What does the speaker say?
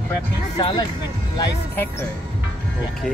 Crab meat salad with rice cracker. Okay.